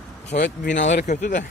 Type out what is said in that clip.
Sovyet binaları kötü de.